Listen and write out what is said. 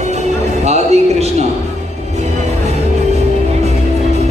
Adi Krishna.